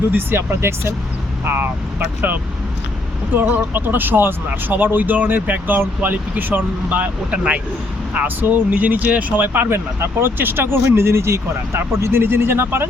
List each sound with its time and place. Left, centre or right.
0.1 s speech: right
3.8 s speech: right
7.3 s speech: centre; by 12.8 s right